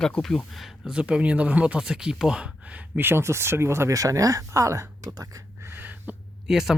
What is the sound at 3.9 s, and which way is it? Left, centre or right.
Speech, right.